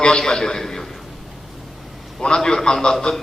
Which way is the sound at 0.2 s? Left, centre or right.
Centre.